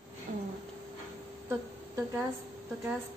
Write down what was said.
Tegas.